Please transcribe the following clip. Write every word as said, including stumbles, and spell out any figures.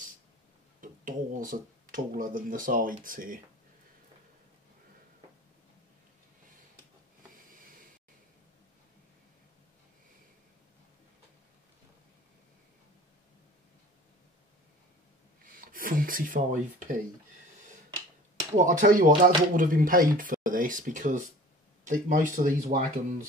The doors are taller than the sides here. forty-five p. Well, I'll tell you what, that's what would have been paid for this, because the, most of these wagons